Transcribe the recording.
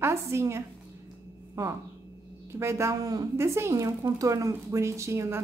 asinha, ó, que vai dar um desenho, um contorno bonitinho na